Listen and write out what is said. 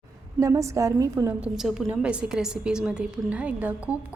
नमस्कार, मी पूनम, तुमचं पूनम बेसिक रेसिपीजमध्ये पुन्हा एकदा खूप.